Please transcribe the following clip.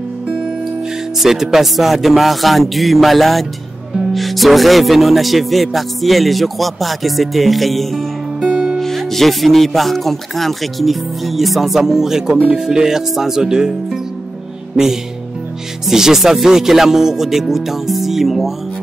Cette passade m'a rendu malade. Ce rêve non achevé, partiel, je crois pas que c'était réel. J'ai fini par comprendre qu'une fille sans amour est comme une fleur sans odeur. Mais si je savais que l'amour dégoûte ainsi, moi.